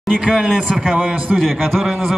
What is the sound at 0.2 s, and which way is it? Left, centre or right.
Speech, centre.